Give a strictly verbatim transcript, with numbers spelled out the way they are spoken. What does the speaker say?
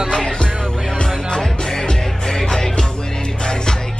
Every day, every day, fuck what anybody say.